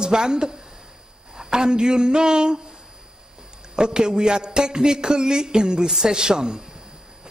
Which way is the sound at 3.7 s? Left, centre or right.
Right.